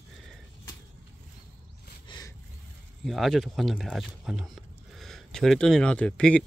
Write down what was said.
이거 아주 독한 놈이야, 아주 독한 놈. 저래 떠내려도.